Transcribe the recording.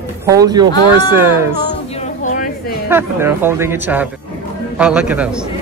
Hold your horses. Hold your horses. They're holding each other. Oh, look at those.